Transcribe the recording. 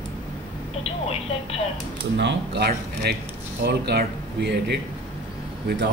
The door is open. So now cart add, all cart we added without.